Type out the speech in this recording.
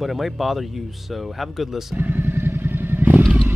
But it might bother you, so have a good listen.